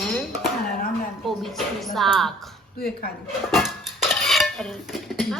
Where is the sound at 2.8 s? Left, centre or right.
Left.